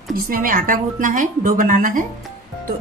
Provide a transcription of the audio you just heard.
जिसमें हमें आटा गूंथना है, डो बनाना है। तो